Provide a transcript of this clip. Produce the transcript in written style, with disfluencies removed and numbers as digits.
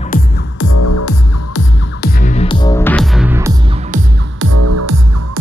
(no speech)